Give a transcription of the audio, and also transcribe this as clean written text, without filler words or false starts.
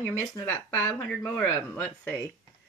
You're missing about 500 more of them. Let's see.